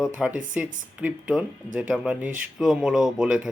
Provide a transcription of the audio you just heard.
36 krypton, যেটা আমরা নিষ্ক্রিয় মৌল বলে থাকি।